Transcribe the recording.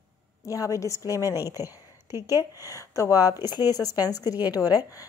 यहाँ पे डिस्प्ले में नहीं थे, ठीक है। तो वो आप इसलिए सस्पेंस क्रिएट हो रहा है।